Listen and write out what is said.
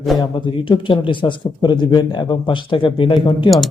আমাদের ইউটিউব চ্যানেলটি সাবস্ক্রাইব করে দিবেন এবং পাশে থাকা বেল আইকনটি অন।